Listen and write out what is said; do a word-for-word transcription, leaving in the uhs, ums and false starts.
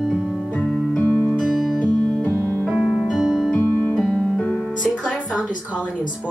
Sinclair found his calling in sports.